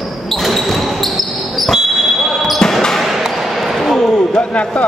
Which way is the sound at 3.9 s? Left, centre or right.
Centre.